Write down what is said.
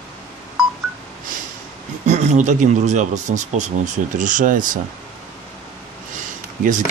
Вот таким, друзья, простым способом все это решается. Если